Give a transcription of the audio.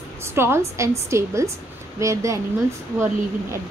Stalls and stables where the animals were living at.